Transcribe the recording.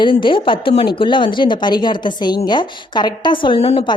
இருந்து 10 மணிக்குள்ளே வந்துட்டு இந்த பரிகாரத்தை செய்யுங்க. கரெக்டாக சொல்லணும்னு.